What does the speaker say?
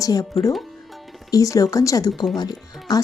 అప్పుడు ఈ శ్లోకం చదువుకోవాలి. ఆ.